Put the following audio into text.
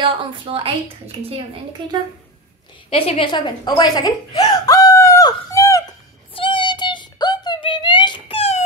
We are on floor 8, as you can see on the indicator. Let's see if it's open. Oh, wait a second. Oh, look! Floor 8 is open, baby. Let's go!